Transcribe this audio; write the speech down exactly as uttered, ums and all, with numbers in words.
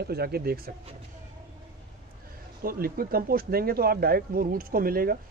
तो जाके देख सकते हैं। तो लिक्विड कंपोस्ट देंगे तो आप डायरेक्ट वो रूट्स को मिलेगा।